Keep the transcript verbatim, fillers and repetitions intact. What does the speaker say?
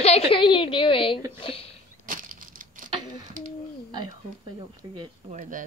Heck are you doing? I hope I don't forget where that.